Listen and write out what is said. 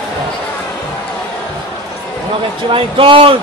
Uno che ci va incontro.